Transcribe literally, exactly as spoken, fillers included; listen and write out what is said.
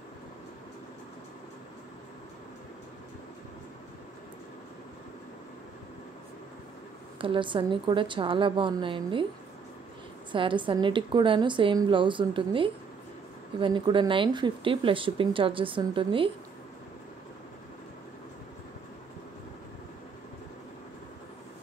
Colours అన్నీ కూడా చాలా బాగున్నాయండి. శారీస్ అన్నిటికి కూడాను సేమ్ బ్లౌజ్ ఉంటుంది. ఇవన్నీ కూడా nine fifty plus shipping charges ఉంటుంది.